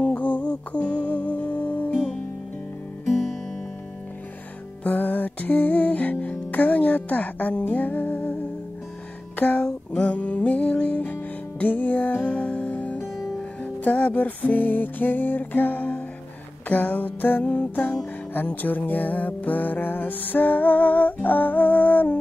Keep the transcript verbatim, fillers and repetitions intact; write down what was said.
Menungguku. Pedih kenyataannya, kau memilih dia. Tak berfikirkah kau tentang hancurnya perasaan?